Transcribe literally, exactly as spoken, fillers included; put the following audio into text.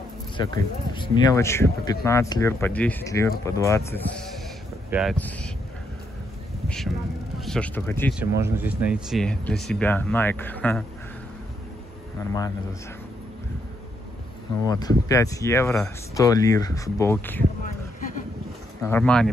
Всякой мелочь по пятнадцать лир, по десять лир, по двадцать, по пять. В общем, все, что хотите, можно здесь найти для себя. Nike. Нормально тут. Вот, пять евро, сто лир футболки. Армани.